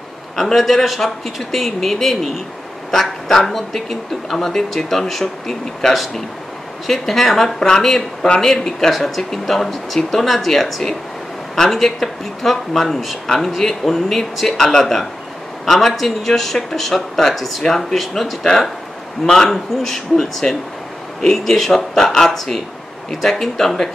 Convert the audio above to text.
আমরা যারা সব কিছুতেই মেনে নিই, তার মধ্যে কিন্তু আমাদের চেতন শক্তির বিকাশ নেই। সে হ্যাঁ, আমার প্রাণের বিকাশ আছে, কিন্তু আমার যে চেতনা যে আছে, আমি যে একটা পৃথক মানুষ, আমি যে অন্যের চেয়ে আলাদা, আমার যে নিজস্ব একটা সত্তা আছে, শ্রীরামকৃষ্ণ যেটা মানহুস বলছেন, এই যে সত্তা আছে, এটা কিন্তু আমরা।